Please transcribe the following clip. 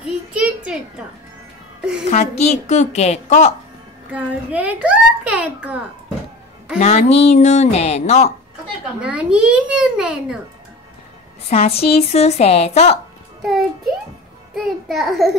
ちちちと。かきくけこ。かきくけこ。なにぬねの。なにぬねの。さしすせそ。たちつと。